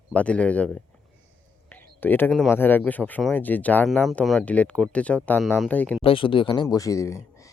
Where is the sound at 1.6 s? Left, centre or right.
Left.